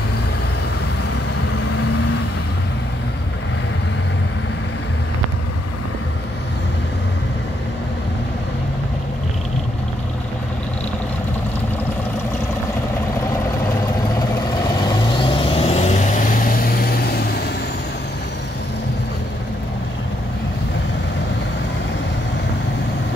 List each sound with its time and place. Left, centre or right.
15.0 s vehicle: centre; by 17.4 s left